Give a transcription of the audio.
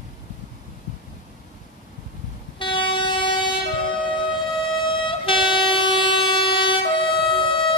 (no speech)